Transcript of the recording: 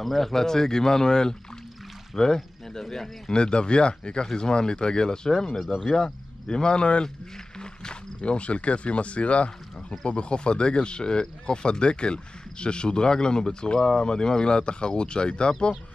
שמח להציג עמנואל ו? נדביה. נדביה, ייקח לי זמן להתרגל לשם, נדביה, עמנואל. יום של כיף עם הסירה, אנחנו פה בחוף הדקל ששודרג לנו בצורה מדהימה בגלל התחרות שהייתה פה.